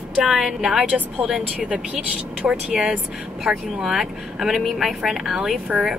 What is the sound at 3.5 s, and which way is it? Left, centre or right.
A woman's voice, centre.